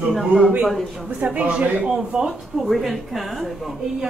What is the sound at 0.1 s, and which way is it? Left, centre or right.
Speech, centre.